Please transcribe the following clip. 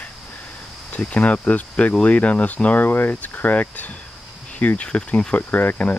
Taking out this big lead on this Norway. It's cracked, huge 15-foot crack in it.